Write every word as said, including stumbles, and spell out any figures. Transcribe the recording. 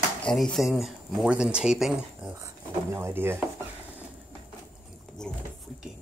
Anything more than taping? Ugh, I have no idea. Little freaking.